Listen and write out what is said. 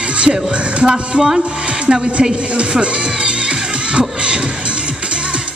2. Last one. Now we take it in front. Push.